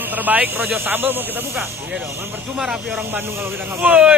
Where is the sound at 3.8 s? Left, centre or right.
Centre.